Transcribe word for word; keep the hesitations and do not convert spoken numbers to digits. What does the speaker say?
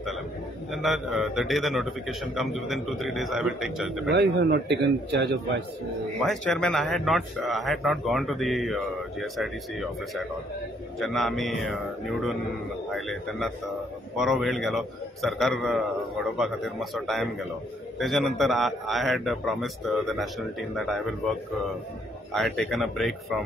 तेन्ना the day the notification comes within two three days I will take charge. Why you have not taken charge of vice? Uh, Vice chairman, I had not I had not gone to the G S I D C office at all. जेन्ना आमी uh, निवडून आयले तेन्नाच uh, बरो वेळ गेलो, सरकार uh, घडोवपा खातीर मातसो टायम गेलो. तेज्या नंतर I had promised the national team that I will work. I had taken a break from.